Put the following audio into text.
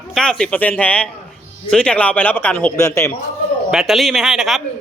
90%แท้ ซื้อจากเราไปรับประกัน 6 เดือนเต็ม แบตเตอรี่ไม่ให้นะครับ